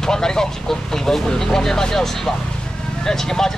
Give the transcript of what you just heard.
我共你讲，毋是贵贵无贵，你看这肉这有4万，这一斤肉。